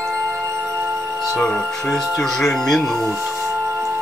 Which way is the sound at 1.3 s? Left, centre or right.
Centre.